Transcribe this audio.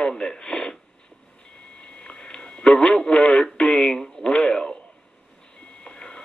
Wellness. The root word being well.